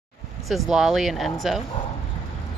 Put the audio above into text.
This is Lolly and Enzo.